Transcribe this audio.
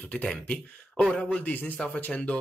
Tutti i tempi, ora Walt Disney stava facendo